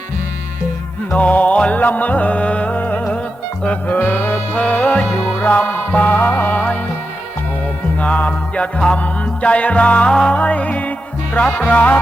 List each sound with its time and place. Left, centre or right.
1.1 s music: left
8.0 s music: left